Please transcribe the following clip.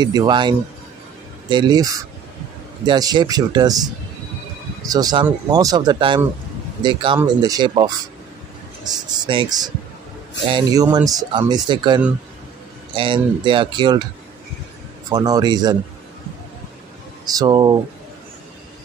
Divine. They live, they are shapeshifters. So most of the time they come in the shape of snakes, and humans are mistaken and they are killed for no reason. So.